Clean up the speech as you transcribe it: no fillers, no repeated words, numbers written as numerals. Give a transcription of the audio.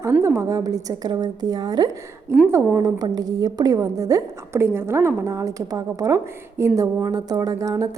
அந்த மகாபலி சக்கரவர்த்தி யார், இந்த ஓணம் பண்டிகை எப்படி வந்தது அப்படிங்கிறதெல்லாம் நம்ம நாளைக்கு பார்க்க போகிறோம். இந்த ஓணத்தோட கானத்தை.